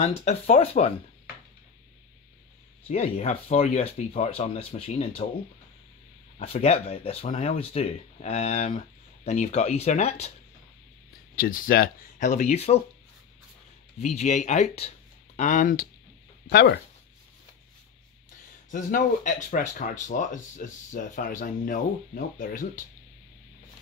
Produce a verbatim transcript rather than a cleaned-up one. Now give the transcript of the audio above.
And a fourth one. So yeah, you have four U S B ports on this machine in total. I forget about this one, I always do. Um, then you've got Ethernet, which is uh, hell of a useful. V G A out, and power. So there's no express card slot, as, as uh, far as I know. Nope, there isn't.